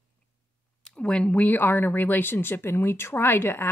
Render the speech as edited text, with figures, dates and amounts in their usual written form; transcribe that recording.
When we are in a relationship and we try to